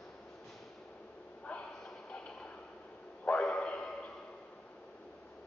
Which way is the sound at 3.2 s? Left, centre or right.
Centre.